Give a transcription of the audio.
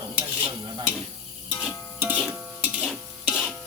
นมกันที่เราอยู่หน้าบ้านเลย